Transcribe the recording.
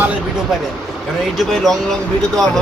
মালের ভিডিও পাবেন, কারণ ইউটিউবে long long video দেওয়া হয়।